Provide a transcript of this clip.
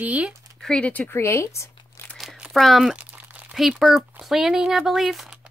Created to Create, from Paper Planning, I believe.